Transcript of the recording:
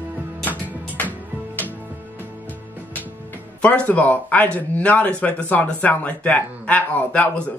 First of all, I did not expect the song to sound like that at all. That was